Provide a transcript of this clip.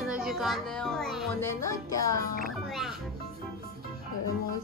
の時間だよ。もう寝なきゃ。もう。